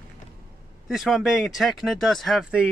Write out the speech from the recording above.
This one being a Tekna does have the